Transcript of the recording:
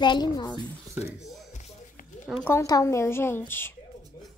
L9. 5, 6. Vamos contar o meu, gente.